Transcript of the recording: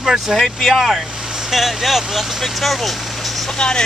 Versus APR. Yeah, but that's a big turbo. Fuck out of